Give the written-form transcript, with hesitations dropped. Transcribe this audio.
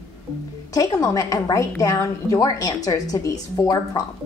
Take a moment and write down your answers to these 4 prompts.